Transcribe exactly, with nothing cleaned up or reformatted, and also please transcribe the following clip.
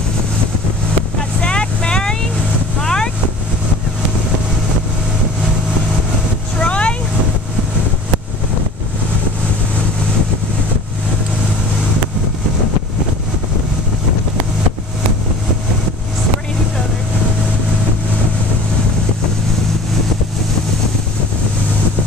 Got Zach, Mary, Mark, Troy. Spraying each other.